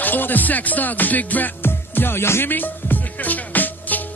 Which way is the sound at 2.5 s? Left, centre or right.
Left.